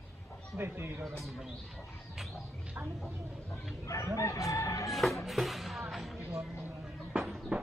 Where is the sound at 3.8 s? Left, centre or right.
Left.